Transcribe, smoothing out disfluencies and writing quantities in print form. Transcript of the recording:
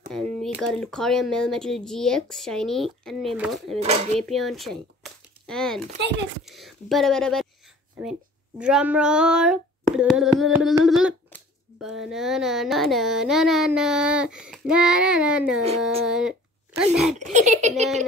And we got a Lucario Melmetal GX shiny and rainbow, and we got Drapion shiny. And I mean, drum roll. Banana na na na na na na na na na.